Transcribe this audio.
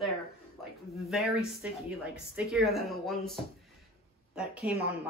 They're like very sticky, like stickier than the ones that came on